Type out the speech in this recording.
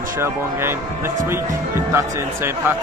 Shelbourne game next week. That's in St. Pat's.